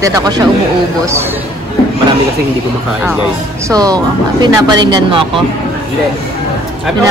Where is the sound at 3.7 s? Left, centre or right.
Centre.